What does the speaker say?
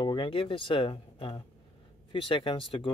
We're gonna give this a few seconds to go